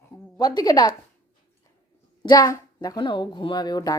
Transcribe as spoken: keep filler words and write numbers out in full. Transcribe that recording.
বদ্দিকে ডাক, যা। দেখো না ও ঘুমাবে, ও ডাক।